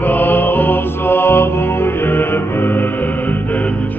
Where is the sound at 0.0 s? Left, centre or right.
Left.